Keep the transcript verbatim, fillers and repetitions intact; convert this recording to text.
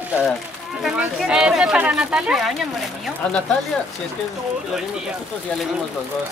¿Ese para Natalia? A Natalia, si es que le dimos nosotros, ya le dimos los dos.